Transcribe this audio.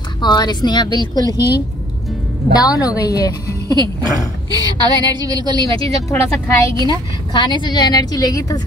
और स्नेहा बिल्कुल ही डाउन हो गई है। अब एनर्जी बिल्कुल नहीं बची। जब थोड़ा सा खाएगी ना, खाने से जो एनर्जी लेगी तो।